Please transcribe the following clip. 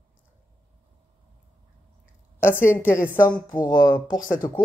Assez intéressant pour cette course.